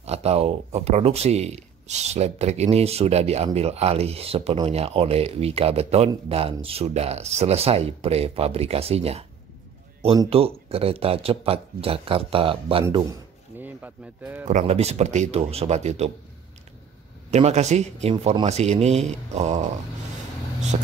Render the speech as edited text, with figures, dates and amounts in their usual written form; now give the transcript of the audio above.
Atau produksi slab track ini sudah diambil alih sepenuhnya oleh Wika Beton dan sudah selesai prefabrikasinya. Untuk kereta cepat Jakarta-Bandung. Kurang lebih seperti itu Sobat YouTube. Terima kasih informasi ini.